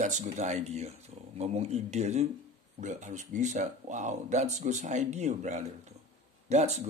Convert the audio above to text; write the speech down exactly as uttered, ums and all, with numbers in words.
That's good idea. Tuh. Ngomong ide itu udah harus bisa. Wow, that's good idea, brother. Tuh. That's good.